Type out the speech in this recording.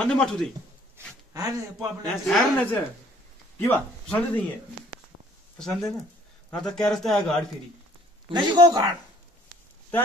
पसंद माठू दी। यार नजर। की बात पसंद नहीं है? पसंद है ना? ना तो क्या रास्ता है गाड़ फिरी। नहीं को गाड़।